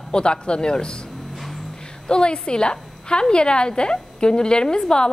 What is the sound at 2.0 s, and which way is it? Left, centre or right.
Speech, left.